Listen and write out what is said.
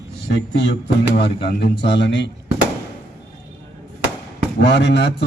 శక్తియుక్తుల్ని వారికి అందించాలని, వారి నేతృత్వ.